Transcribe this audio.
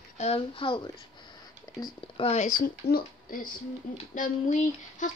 Right, it's not, it's, we have